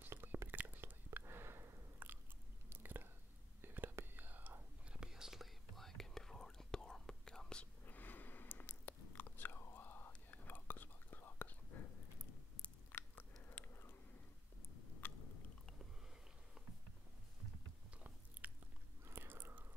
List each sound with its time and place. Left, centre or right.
0.0 s whispering: right
2.7 s chewing: right
3.6 s whispering: right; by 7.6 s centre
7.8 s biting: left
11.7 s a sound: left
13.1 s chewing: left
15.0 s chewing: left
17.9 s biting: centre